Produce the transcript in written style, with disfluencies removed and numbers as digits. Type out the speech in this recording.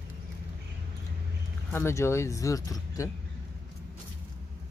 Hamma joyi zo'r turibdi.